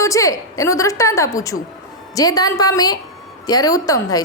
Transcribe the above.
છે તેનું દ્રષ્ટાંત આપું છું. જે દાન પામે ત્યારે ઉત્તમ થાય.